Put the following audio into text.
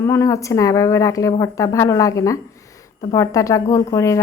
মনে হচ্ছে না এভাবে রাখলে ভর্তা ভালো লাগে না। তো ভর্তাটা গোল করে।